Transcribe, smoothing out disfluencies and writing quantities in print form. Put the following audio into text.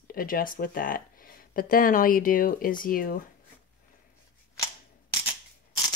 adjust with that. But then all you do is you